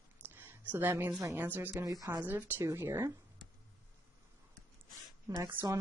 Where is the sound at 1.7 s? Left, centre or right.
Right.